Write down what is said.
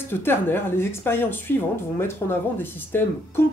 Ternaire, les expériences suivantes vont mettre en avant des systèmes.